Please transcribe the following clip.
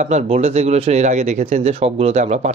আপনার voltage regulation এর আগে দেখেছেন যে সবগুলোতে আমরা।